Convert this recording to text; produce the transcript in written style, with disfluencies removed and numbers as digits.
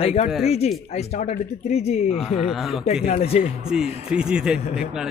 I got 3G. I started with 3G technology. See, 3G technology.